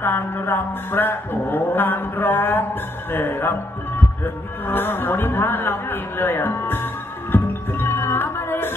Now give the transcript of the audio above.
การรำและ การร้องนี่ครับ โอ้นี่พระรำเองเลยอ่ะ มาเลย